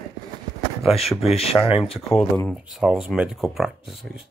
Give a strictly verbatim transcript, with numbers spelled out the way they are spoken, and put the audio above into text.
They should be ashamed to call themselves medical practices.